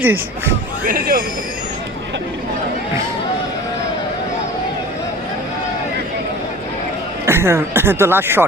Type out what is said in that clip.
তো last shot.